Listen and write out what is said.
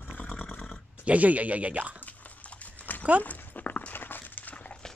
Ja, ja, ja, ja, ja, ja. Komm.